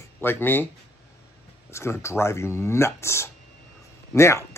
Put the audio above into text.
like me, it's gonna drive you nuts. Now,